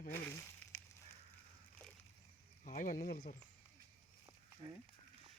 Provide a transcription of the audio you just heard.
ആയി വന്നതല്ല സാർ.